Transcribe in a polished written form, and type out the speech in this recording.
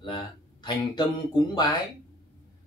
Là thành tâm cúng bái.